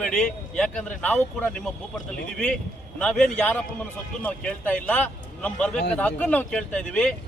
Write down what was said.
ಬೇಡಿ. ಯಾಕಂದ್ರೆ ನಾವು ಕೂಡ ನಿಮ್ಮ ಭೂಪಟದಲ್ಲಿ ಇದೀವಿ. ನಾವೇನು ಯಾರಪ್ಪನ ಸೊತ್ತು ನಾವು ಕೇಳ್ತಾ ಇಲ್ಲ, ನಮ್ ಬರ್ಬೇಕಾದ ಹಕ್ಕನ್ನು ನಾವು ಕೇಳ್ತಾ ಇದೀವಿ.